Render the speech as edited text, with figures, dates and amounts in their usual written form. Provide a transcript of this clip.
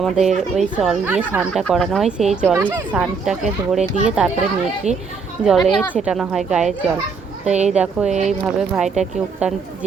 আমাদের ওই জল দিয়ে স্নানটা করানো হয়, সেই জল স্নানটাকে ধরে দিয়ে তারপরে মেয়েকে জলে ছেটানো হয়, গায়ের জল। তো এই দেখো, এইভাবে ভাইটাকে উবটান।